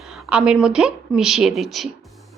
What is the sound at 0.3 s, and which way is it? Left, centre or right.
Speech, centre.